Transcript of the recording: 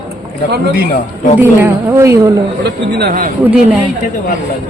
এটা পুদিনা। পুদিনা, ওই হলো পুদিনা, হ্যাঁ। পুদিনা।